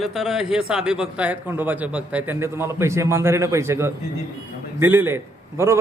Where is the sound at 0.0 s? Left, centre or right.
Centre.